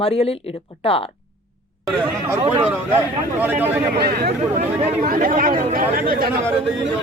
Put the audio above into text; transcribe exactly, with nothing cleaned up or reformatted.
மறியலில் ஈடுபட்டார். அவர் போயிடுவார். அவரு நாளைக்கு காலையில.